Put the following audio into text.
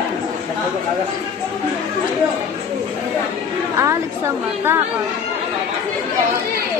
Alex sa matakaw.